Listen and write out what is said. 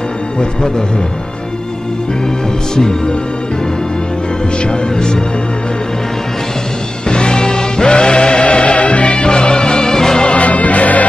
With brotherhood from sea to shining sea. America.